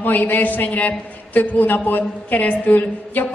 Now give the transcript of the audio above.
Mai versenyre több hónapon keresztül.